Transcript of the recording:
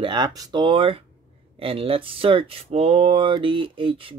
The App Store and let's search for the